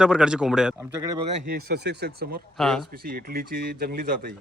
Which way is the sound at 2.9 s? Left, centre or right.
Right.